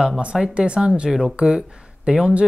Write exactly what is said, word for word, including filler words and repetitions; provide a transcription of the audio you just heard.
まあ、最低さんじゅうろくでよんじゅう。